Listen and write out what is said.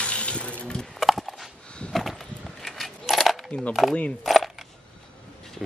In the blin.